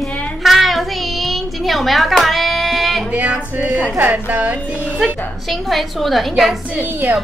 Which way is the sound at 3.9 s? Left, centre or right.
Right.